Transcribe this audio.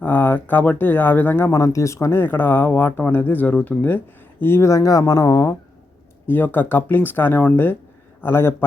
కాబట్టి ఆ విధంగా మనం తీసుకొని ఇక్కడ వాడటం అనేది జరుగుతుంది. ఈ విధంగా మనం ఈ యొక్క కప్లింగ్స్ కానివ్వండి, అలాగే.